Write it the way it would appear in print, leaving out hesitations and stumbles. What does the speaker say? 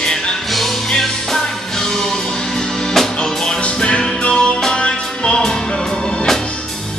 And I know, yes, I know, I wanna spend all my tomorrows.